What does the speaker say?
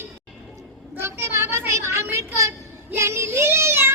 Doctor Babasaheb Ambedkar यांनी लिहिलेल्या.